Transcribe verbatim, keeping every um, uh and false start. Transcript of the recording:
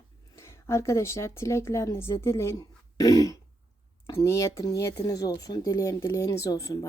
Arkadaşlar, dileklerinizi dileyin. Niyetim niyetiniz olsun. Dileğim dileğiniz olsun.